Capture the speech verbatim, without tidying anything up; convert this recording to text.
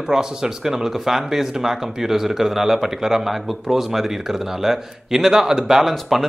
ப்ராசஸர்ஸ்க்கு நம்மளுக்கு fan based make computers இருக்கிறதுனால, பர்டிகுலராக make book pros மாதிரி இருக்கிறதுனால, என்னதான் அது பேலன்ஸ் பண்ணு.